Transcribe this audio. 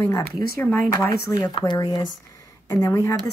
Up. Use your mind wisely, Aquarius. And then we have the